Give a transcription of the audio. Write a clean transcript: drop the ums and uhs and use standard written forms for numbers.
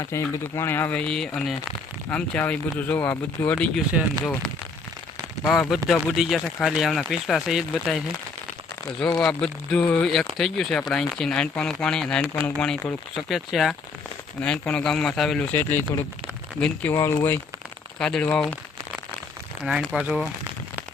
એ બધું પાણી આવે એ અને આમથી આવે એ બધું જોવો, આ બધું અડી ગયું છે. અને જો બાવા બધા બુડી ગયા છે, ખાલી આમના પીસલા છે એ જ બતાય છે. તો જો આ બધું એક થઈ ગયું છે આપણે અહીંથી આનપાનું પાણી અને આનપાનું પાણી થોડુંક સફેદ છે આ, અને આનપાનું ગામમાં આવેલું છે એટલે થોડુંક ગંદકીવાળું હોય, કાદળવાળું. અને આનપા જો.